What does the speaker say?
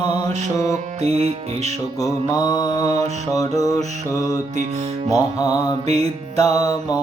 শক্তি এসো গো মা সরস্বতী, মহাবিদ্যা।